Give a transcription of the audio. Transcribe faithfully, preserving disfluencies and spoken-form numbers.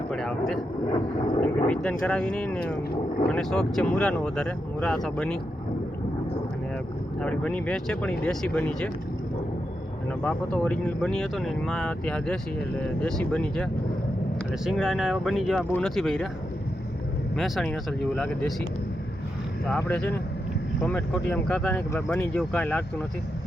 પડે આ વખતે, કેમ કે બીજદાન કરાવી નહીં ને. મને શોખ છે મુરાનો વધારે, મુરા અથવા બની. અને આપણી બની ભેંસ છે, પણ એ દેશી બની છે. એનો બાપ તો ઓરિજિનલ બની હતો ને એની માં હતી આ દેશી, એટલે દેશી બની છે. એટલે શિંગડા એના બની જેવા બહુ નથી ભર્યા, મહેસાણી નસલ જેવું લાગે દેશી. તો આપણે છે ને કોમેન્ટ ખોટી એમ કરતા નહીં કે ભાઈ બની જેવું કાંઈ લાગતું નથી.